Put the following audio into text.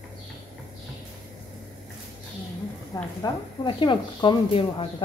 هكذا، ولا كيما قلت لكم نديرو هكذا.